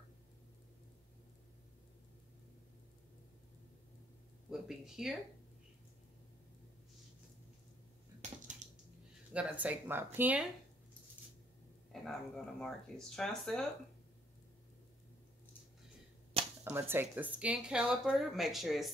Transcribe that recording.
Would be here. I'm gonna take my pen and I'm gonna mark his tricep. I'm gonna take the skin caliper, make sure it's